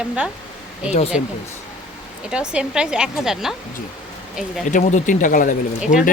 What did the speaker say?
আমরা। এটাও same price. এটাও সেম প্রাইস 1000 না? জি। এই যে এটার মধ্যে তিনটা কালার অ্যাভেলেবল।